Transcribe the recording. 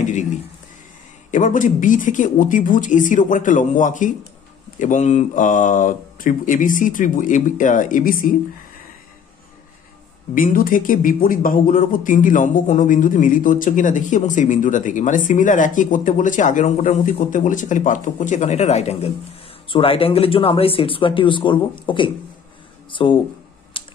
Degree. এবার বলছি B থেকে অতিভুজ এসির ওপর একটা লম্ব আঁকি এবং এবিসি বিন্দু থেকে বিপরীত বাহুগুলোর উপর তিনটি লম্ব কোনো বিন্দুতে মিলিত হচ্ছে কিনা দেখি এবং সেই বিন্দুটা থেকে, মানে সিমিলার একই করতে বলেছে, আগের অঙ্কটার মতোই করতে বলেছে, খালি পার্থক্য হচ্ছে এখানে এটা right angle. So right অ্যাঙ্গেলের জন্য আমরা এই সেট স্কোয়ারটি ইউজ করবো। ওকে, সো।